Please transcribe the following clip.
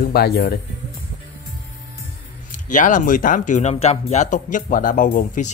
Hướng 3 giờ đây. Giá là 18 triệu 500, giá tốt nhất và đã bao gồm phí.